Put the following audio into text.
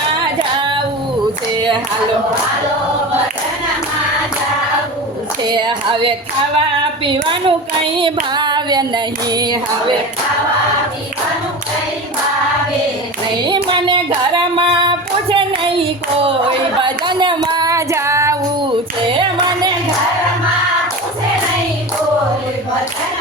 જાવું છે. હાલો હાલો ભજનમાં જાવું છે. હવે ખાવા પીવાનું કઈ ભાવે નહીં, હવે ખાવા પીવાનું કઈ ભાવે નહીં. મને ઘરમાં પૂછે નહીં કોઈ, ભજનમાં જાવું છે. મને ઘરમાં પૂછે નહીં કોઈ, ભજન.